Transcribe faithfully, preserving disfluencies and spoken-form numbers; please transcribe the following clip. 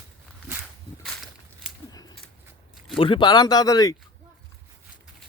Urfi, Parana তাড়াতাড়ি।